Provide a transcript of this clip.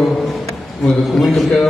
Con el documento que ha dado.